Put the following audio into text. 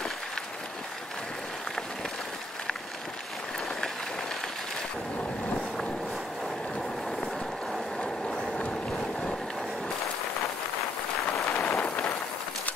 (no speech)